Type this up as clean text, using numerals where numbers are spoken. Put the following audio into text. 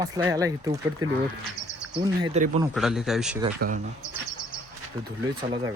असला याला इथं उकडते लोट, ऊन नाही तरी पण उकडाले, काय विषय काय कळणार. तर धुलोय, चला जाऊया.